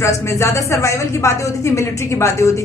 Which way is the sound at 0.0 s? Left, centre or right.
Left.